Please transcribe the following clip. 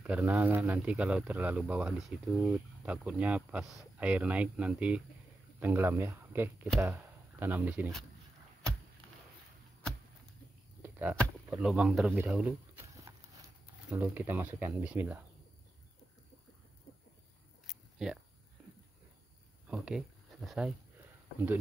Karena nanti kalau terlalu bawah di situ takutnya pas air naik nanti tenggelam ya. Oke, kita tanam di sini. Kita buat lubang terlebih dahulu, lalu kita masukkan. Bismillah. Ya. Oke, selesai. Untuk